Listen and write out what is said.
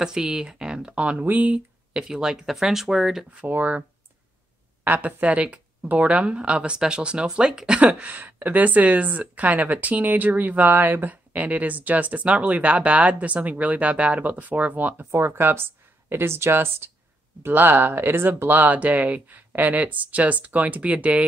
and ennui, if you like the French word for apathetic boredom of a special snowflake. This is kind of a teenagery vibe, and it is just, it's not really that bad. There's nothing really that bad about the Four of Cups. It is just blah. It is a blah day, and it's just going to be a day.